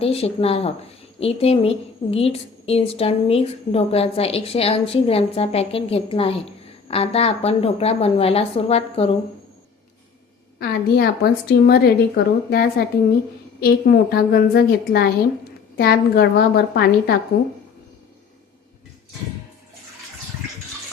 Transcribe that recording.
ते शिकणार आहोत. इथे मी गिट्स इन्स्टंट मिक्स ढोकळ्याचा 180 ग्रॅमचा पॅकेट घेतला आहे. आता आपण ढोकळा बनवायला सुरुवात करू. आधी आपण स्टीमर रेडी करू. त्यासाठी मी एक मोठा गंज घेतला आहे. त्यात गडवाभर पाणी टाकू.